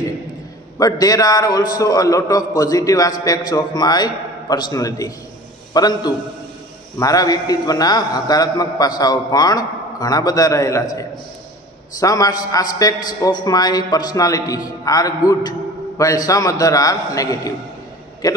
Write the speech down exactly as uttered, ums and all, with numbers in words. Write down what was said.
But there are also a lot of positive aspects of my personality. પરંતુ મારા વ્યક્તિત્વના હકારાત્મક પાસાઓ પણ ઘણા બધા રહેલા છે. Some aspects of my personality are good while some other are negative.